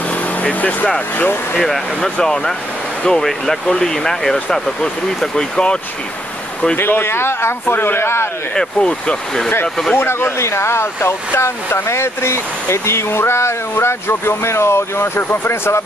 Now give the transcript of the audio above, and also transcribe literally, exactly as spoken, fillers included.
E Testaccio era una zona dove la collina era stata costruita coi cocci, coi delle cocci anfore olearie. Eh, appunto, cioè, una collina alta ottanta metri e di un, ra un raggio più o meno di una circonferenza.